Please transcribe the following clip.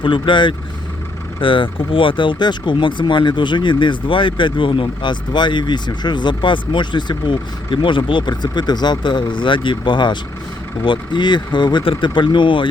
Полюбляють купувати ЛТшку в максимальній довжині не з 2,5 двигуном, а з 2,8. Що ж запас мощності був і можна було прицепити завтра ззаді багаж. Вот. І витрати пального.